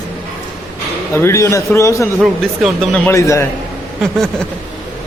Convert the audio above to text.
આ વિડીયોના થ્રુ આવશે ને તો થોડુંક ડિસ્કાઉન્ટ તમને મળી જાય.